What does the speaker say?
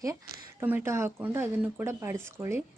Tomato ಹಾಕ್ಕೊಂಡು ಅದನ್ನು ಕೂಡ ಬಾಡಿಸ್ಕೊಳ್ಳಿ.